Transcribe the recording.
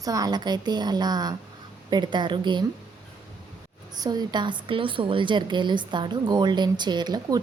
So వాళ్ళకైతే అలా పెడతారు గేమ్. సో ఈ టాస్క్లో సోల్జర్ గెలుస్తాడు, గోల్డెన్ చైర్లో.